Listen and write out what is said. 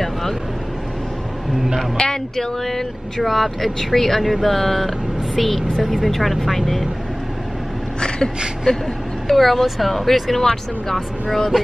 Dog. Not mine. And Dylan dropped a tree under the seat, so he's been trying to find it. We're almost home. We're just going to watch some Gossip Girl.